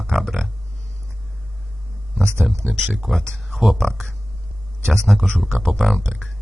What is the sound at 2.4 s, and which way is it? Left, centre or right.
A man's voice, centre.